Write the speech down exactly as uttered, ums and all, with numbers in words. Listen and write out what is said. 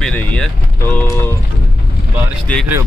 भी नहीं है। तो बारिश देख रहे हो।